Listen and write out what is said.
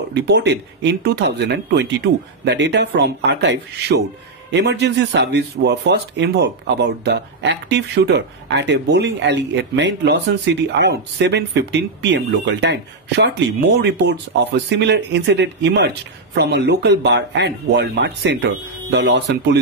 Reported in 2022, the data from archive showed. Emergency service were first informed about the active shooter at a bowling alley at Mount Lawson City around 7:15 p.m. local time. Shortly, more reports of a similar incident emerged from a local bar and Walmart center. The Lawson Police